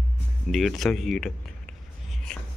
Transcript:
150 sheet.